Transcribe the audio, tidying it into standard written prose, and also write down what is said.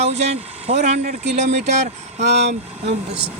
1400 kilometer.